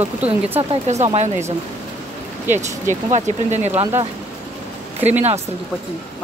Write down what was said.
Făcut înghețat, hai că-ți dau maioneză, mă. Deci, de cumva te prinde în Irlanda, criminal strâng după tine.